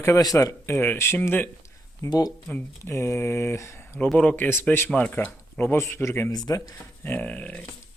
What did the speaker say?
Arkadaşlar, şimdi bu Roborock S5 marka robot süpürgemizde.